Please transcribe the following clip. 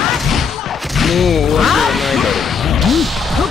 もう終わりではないだろう。